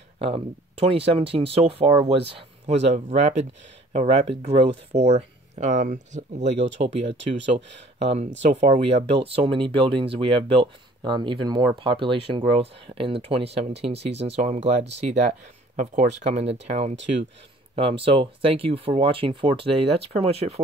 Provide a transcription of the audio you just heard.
2017 so far was a rapid growth for Legotopia 2. So so far we have built so many buildings. We have built even more population growth in the 2017 season. So I'm glad to see that, of course, coming to town too. So thank you for watching for today. That's pretty much it for.